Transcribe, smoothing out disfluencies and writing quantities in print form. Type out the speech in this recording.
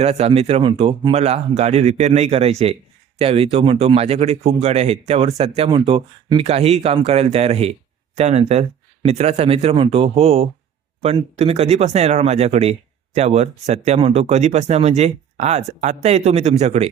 मित्राचा मित्र म्हणतो, मला गाडी रिपेअर नाही करायची आहे. त्यावेळी तो म्हणतो, माझ्याकडे खूप गाड्या आहेत. त्यावर सत्या म्हणतो, मी काहीही काम करायला तयार आहे. त्यानंतर मित्राचा मित्र म्हणतो, हो, पण तुम्ही कधीपासून येणार माझ्याकडे? त्यावर सत्या म्हणतो, कधीपासून म्हणजे आज, आत्ता येतो मी तुमच्याकडे.